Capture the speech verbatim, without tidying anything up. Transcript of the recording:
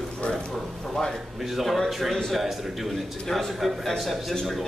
For, for provider. There We just don't want to train these are- there is a- guys that are doing it to have There is a group, S F have and they'll go District.